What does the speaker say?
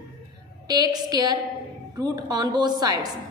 Take square root on both sides.